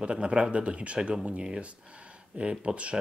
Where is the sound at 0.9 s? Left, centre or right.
Centre.